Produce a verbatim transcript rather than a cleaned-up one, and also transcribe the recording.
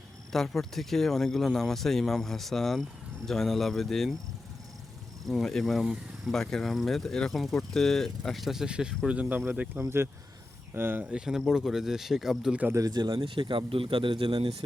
তারপর থেকে অনেকগুলো নাম আছে, ইমাম হাসান, জয়নাল আবেদিন, ইমাম বাকের আহমেদ, এরকম করতে আস্তে আস্তে শেষ পর্যন্ত আমরা দেখলাম যে এখানে বড় করে যে শেখ আব্দুল কাদের জেলানি, শেখ আব্দুল কাদের জেলানি।